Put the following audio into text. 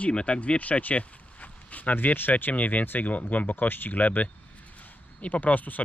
Widzimy, tak 2/3 na 2/3 mniej więcej głębokości gleby i po prostu sobie.